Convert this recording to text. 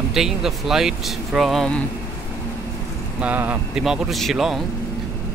I'm taking the flight from Dimapur to Shillong.